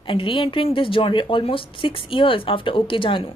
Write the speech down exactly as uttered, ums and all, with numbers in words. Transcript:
And re-entering this genre almost six years after OK Jaanu.